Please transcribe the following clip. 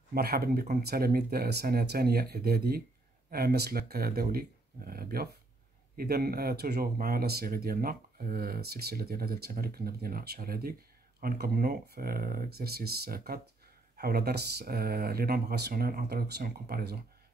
مرحبا بكم تلاميذ سنة ثانية إعدادي، مسلك دولي biof. إذا toujours مع la série ديالنا، السلسلة ديالنا ديال التمارين كنا بدينا شحال هادي، غنكملوا في exercice 4 حول درس les nombres rationnels، introduction، comparaison.